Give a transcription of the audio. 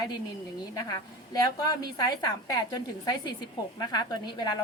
ลินินอย่างนี้นะคะ แล้วก็มีไซส์ 38 จนถึงไซส์ 46 นะคะ ตัวนี้เวลาเรา